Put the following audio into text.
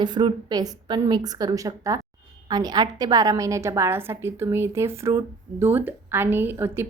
Fruit paste पण mix करू शकता. आणि 8 ते 12 महिन्याच्या बाळासाठी तुम्ही इथे फ्रूट, दूध आणि ती.